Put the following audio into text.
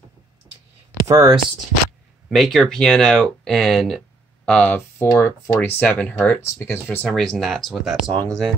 First, make your piano in 447 hertz, because for some reason that's what that song is in.